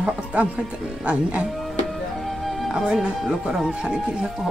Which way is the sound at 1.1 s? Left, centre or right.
Right.